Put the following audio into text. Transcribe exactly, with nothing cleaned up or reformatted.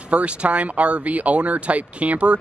First time R V owner type camper.